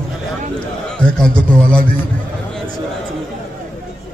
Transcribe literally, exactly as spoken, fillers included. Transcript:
Ẹ ká dúpẹ́ wa ládé.